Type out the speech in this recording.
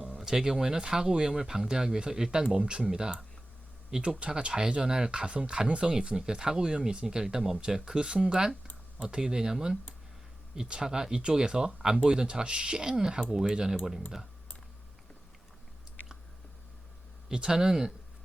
제 경우에는 사고 위험을 방지하기 위해서 일단 멈춥니다. 이쪽 차가 좌회전할 가능성이 있으니까, 사고 위험이 있으니까 일단 멈춰요. 그 순간 어떻게 되냐면 이 차가 이쪽에서 안 보이던 차가 쉥 하고 우회전해 버립니다. 이 차는